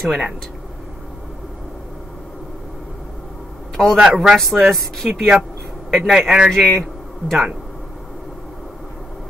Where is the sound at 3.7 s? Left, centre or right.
Centre.